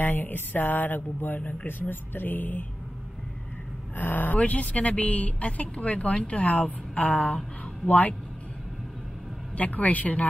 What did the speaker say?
Yan, yung isa, nagbubuhay ng Christmas tree. We're just gonna be, I think we're going to have a white decoration in our